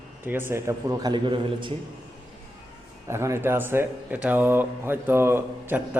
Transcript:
ঠিক আছে, এটা পুরো খালি করে ফেলেছি। এখন এটা আছে, এটাও হয়তো 4টা।